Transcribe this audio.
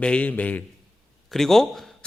매일매일. 그리고